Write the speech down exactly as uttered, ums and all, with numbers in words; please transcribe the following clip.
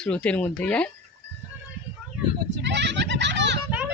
স্রোতের মধ্যে যায়।